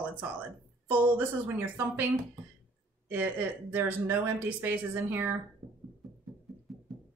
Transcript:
Solid. Full, this is when you're thumping. There's no empty spaces in here.